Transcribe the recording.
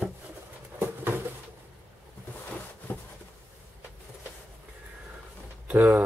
Так.